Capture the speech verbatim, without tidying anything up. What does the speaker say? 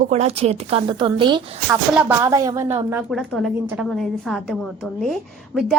కూడా చేతికి అందుతుంది. అప్పుల బాధ ఏమైనా ఉన్నా కూడా తొలగించడం అనేది సాధ్యమవుతుంది. విద్యా.